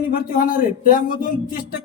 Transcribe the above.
भरती होणार आहे, त्यामधून 30%